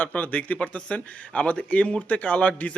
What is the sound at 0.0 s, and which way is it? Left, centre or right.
Speech, left.